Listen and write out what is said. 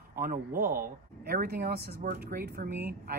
On a wall. Everything else has worked great for me.